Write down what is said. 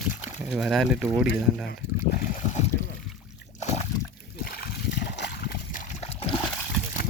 വരാലിട്ട് ഓടിക്കുന്നുണ്ടാണ്ട്.